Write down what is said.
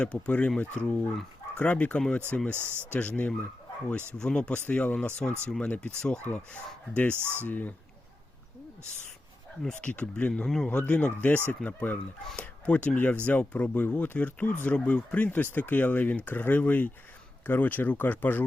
По периметру крабіками оцими стяжними. Ось, воно постояло на сонці, у мене підсохло десь, ну скільки, блін, ну годинок 10, напевне. Потім я взяв, пробив отвір тут, зробив принт ось такий, але він кривий. Коротше, рука.